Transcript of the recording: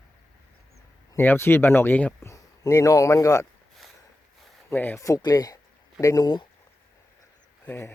นี่ครับชีวิตบ้านนอกเองครับ นี่น้องมันก็ แหมฟุกเลย ได้หนู แหม